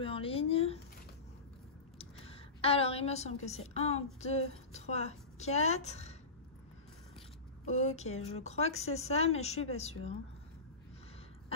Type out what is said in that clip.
En ligne. Alors, il me semble que c'est 1, 2, 3, 4. Ok, je crois que c'est ça, mais je suis pas sûre.